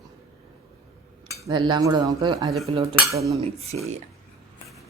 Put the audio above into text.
ഇതെല്ലാം കൂടെ നമുക്ക് അരപ്പിലോട്ടിട്ടൊന്ന് മിക്സ് ചെയ്യാം.